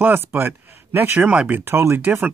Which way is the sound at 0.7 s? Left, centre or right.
Right.